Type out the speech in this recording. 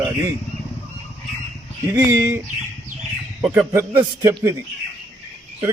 ఇది ఒక పెద్ద స్టెప్ ఇది.